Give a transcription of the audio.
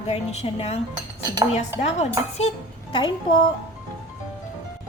Garnish siya ng sibuyas dahon. That's it. Kain po!